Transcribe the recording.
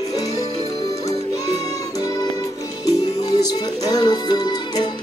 E is for elephant, E.